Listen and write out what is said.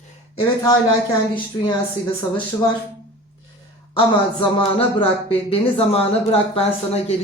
Evet, hala kendi iç dünyasıyla savaşı var. Ama zamana bırak, beni zamana bırak, ben sana geleceğim.